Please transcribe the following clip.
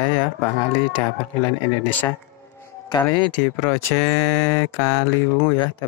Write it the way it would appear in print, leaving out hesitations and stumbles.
Ya, Bang Ali Dapat Nilai Indonesia. Kali ini di proyek Kaliwungu ya,